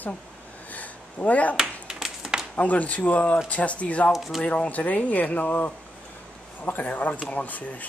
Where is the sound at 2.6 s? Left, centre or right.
Left.